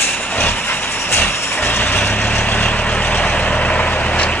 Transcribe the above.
(no speech)